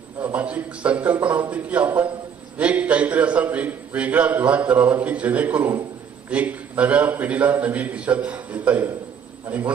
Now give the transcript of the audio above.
माझी संकल्पना होती की आपण एक काहीतरी असा वेगळा विभाग करावा की जेणेकरून एक नव्या पिढीला नवी दिशा देता येईल आणि म्हणून.